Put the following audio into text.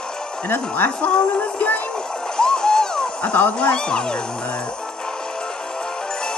It doesn't last long in this game? I thought it would last longer than that.